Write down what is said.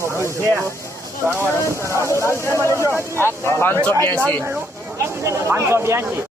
582, 582.